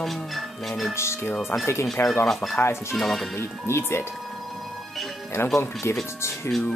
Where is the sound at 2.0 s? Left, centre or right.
Left.